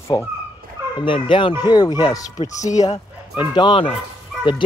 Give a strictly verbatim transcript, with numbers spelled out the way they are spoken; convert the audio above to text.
And then down here we have Spritzia and Donna, the